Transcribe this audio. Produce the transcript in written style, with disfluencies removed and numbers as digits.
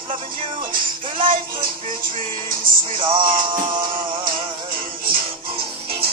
Loving you, life could be a dream, sweetheart.